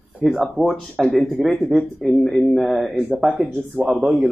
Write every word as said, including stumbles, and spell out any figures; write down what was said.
his approach and integrated it in, in, uh, in the packages we are doing.